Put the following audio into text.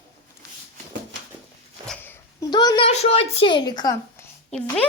До нашого телека. І ви